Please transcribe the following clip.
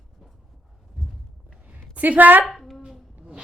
সিফাত।